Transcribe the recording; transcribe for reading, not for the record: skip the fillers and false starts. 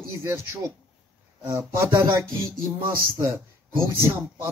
Ի վերջո, պատարագի իմաստը, գոհության։